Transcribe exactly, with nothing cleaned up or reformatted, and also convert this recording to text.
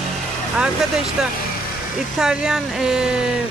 Arkadaşlar, İtalyan e,